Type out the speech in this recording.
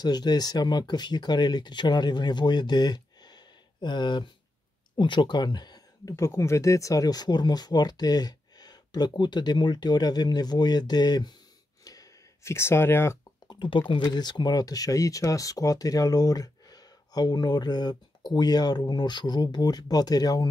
Să-și dea seama că fiecare electrician are nevoie de un ciocan. După cum vedeți, are o formă foarte plăcută. De multe ori avem nevoie de fixarea, după cum vedeți cum arată și aici, scoaterea lor, a unor cuie, a unor șuruburi, baterea.